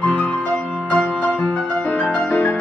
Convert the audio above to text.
(no speech)